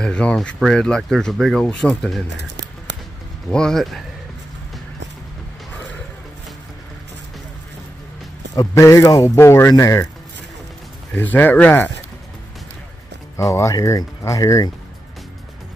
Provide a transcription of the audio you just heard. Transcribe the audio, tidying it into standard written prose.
His arm spread like there's a big old something in there. What? A big old boar in there. Is that right? Oh, I hear him. I hear him.